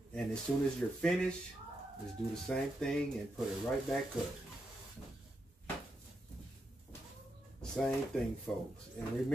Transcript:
And as soon as you're finished, just do the same thing and put it right back up. Same thing, folks. And remember,